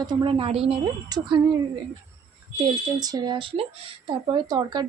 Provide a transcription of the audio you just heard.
তোমরা নাড়িয়ে নেবে, একটুখানি তেল তেল ছেড়ে আসলে তারপরে তড়কার।